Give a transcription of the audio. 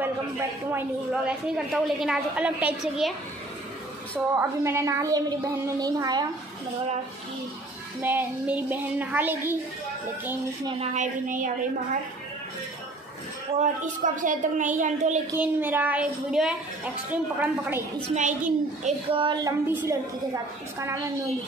Welcome back to my new vlog. ऐसे ही करता हूँ लेकिन आज अलग टाइप से किया। सो अभी मैंने नहा लिया, मेरी बहन ने नहीं नहाया। मैंने बोला कि मेरी बहन नहा लेगी, लेकिन इसने नहाए भी नहीं, आ गई बाहर। और इसको आप शायद तक नहीं जानते हो, लेकिन मेरा एक वीडियो है एक्सट्रीम पकड़म पकड़ाई, इसमें आई थी एक लंबी सी लड़की के साथ, उसका नाम है नोली।